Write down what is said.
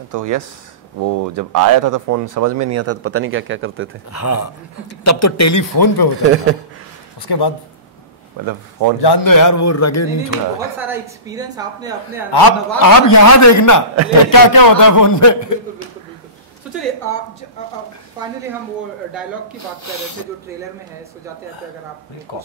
तो यस, वो जब आया था तो फ़ोन समझ में नहीं आता, तो पता नहीं क्या क्या करते थे। हाँ, तब तो टेलीफोन पे होता था, उसके बाद मतलब फोन जान दो यार, वो रगे नहीं छोड़ा। बहुत सारा एक्सपीरियंस आपने अपने आप यहाँ देखना क्या क्या होता है फोन पे। बिल्कुल बिल्कुल बिल्कुल। तो चलिए फाइनली हम वो डायलॉग की बात कर रहे थे जो ट्रेलर में है, सो जाते जाते अगर आप।